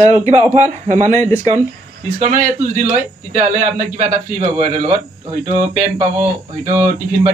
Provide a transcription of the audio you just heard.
কিবা অফাৰ মানে discount? Discount মানে এইটো যদি লয় তেতিয়াহ'লে আপোনাৰ কিবা এটা ফ্ৰী পাব, ইয়াৰ লগত হয়তো পেন পাব, হয়তো টিফিন।